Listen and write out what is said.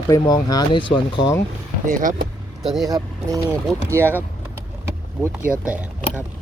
ไปมองหาในส่วนของนี่ครับตอนนี้ครับนี่บูชเกียร์ครับ บูชเกียร์แตกนะครับ